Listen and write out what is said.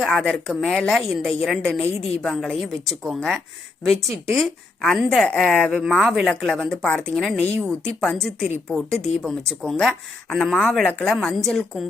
அதற்கு மேலே இந்த 2 நெய் தீபங்களையும் வச்சுக்கோங்க. வச்சுட்டு அந்த மாவிளக்கில் வந்து பார்த்தீங்கன்னா நெய் ஊற்றி பஞ்சுத்திரி போட்டு தீபம் வச்சுக்கோங்க. அந்த மாவிளக்கில் மஞ்சள் குங்குமம்.